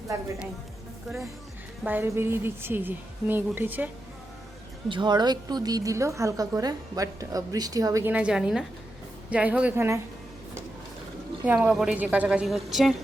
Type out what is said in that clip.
লাগবে টাইম করে বাইরে বেরিয়ে দেখছি যে মেঘ উঠেছে, ঝড়ও একটু দিয়ে দিল হালকা করে, বাট বৃষ্টি হবে কিনা জানি না। যাই হোক, এখানে জামা কাপড় যে কাছাকাছি হচ্ছে।